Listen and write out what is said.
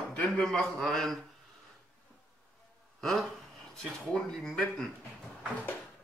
Denn wir machen ein Zitronenlimetten.